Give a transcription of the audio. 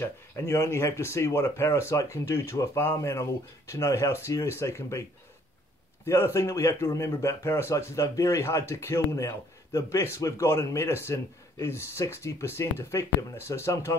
And you only have to see what a parasite can do to a farm animal to know how serious they can be. The other thing that we have to remember about parasites is they're very hard to kill now. The best we've got in medicine is 60% effectiveness. So sometimes